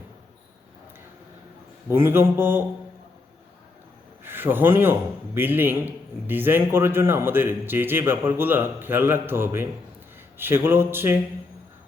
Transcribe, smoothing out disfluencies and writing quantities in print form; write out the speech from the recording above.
ভূমিকম্প সহনীয় building design করার জন্য আমাদের যে যে ব্যাপারগুলো খেয়াল রাখতে হবে সেগুলো হচ্ছে।